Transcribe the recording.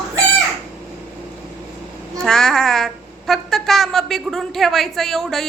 हा, फक्त काम बिघडून ठेवायचं एवढं.